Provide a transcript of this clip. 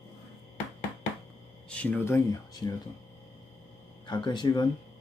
신호등이요. 신호등. 가끔씩은.